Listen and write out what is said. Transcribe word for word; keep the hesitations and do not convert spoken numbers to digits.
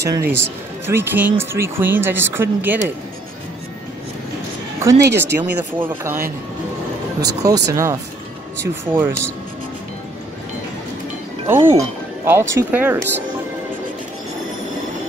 Opportunities. Three kings, three queens. I just couldn't get it. Couldn't they just deal me the four of a kind? It was close enough. Two fours. Oh, all two pairs.